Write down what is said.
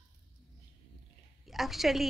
Actually.